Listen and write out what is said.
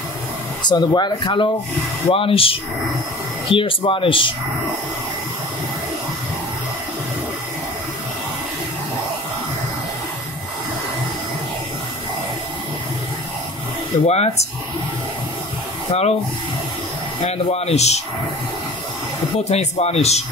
So the white color, varnish, here's varnish. The white color and varnish. The button is varnish.